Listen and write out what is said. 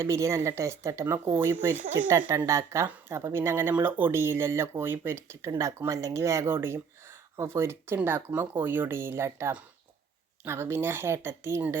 ബിരിയാണി നല്ല ടേസ്റ്റ് ആട്ടോ. നമ്മൾ കോഴി പൊരിച്ചിട്ടാ ഉണ്ടാക്കുക. അപ്പോൾ പിന്നെ അങ്ങനെ നമ്മൾ ഒടിയില്ലല്ലോ, കോഴി പൊരിച്ചിട്ടുണ്ടാക്കും, അല്ലെങ്കിൽ വേഗം ഒടിയും. അപ്പോൾ പൊരിച്ചുണ്ടാക്കുമ്പോൾ കോഴി ഒടിയില്ല കേട്ടോ. അപ്പോൾ പിന്നെ ഏട്ടത്തി ഉണ്ട്.